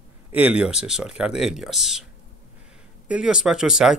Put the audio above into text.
Alias ارسال کرده. Alias بچه سعی.